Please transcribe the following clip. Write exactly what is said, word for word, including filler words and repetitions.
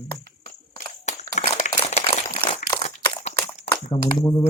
ఇంకా ముందు ముందు.